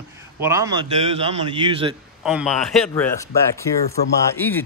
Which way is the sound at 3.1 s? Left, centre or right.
Centre.